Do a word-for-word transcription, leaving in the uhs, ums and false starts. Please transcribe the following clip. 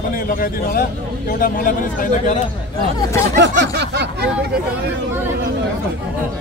पनि लगाइदिनु होला, एउटा मलाई पनि छैन क्यार।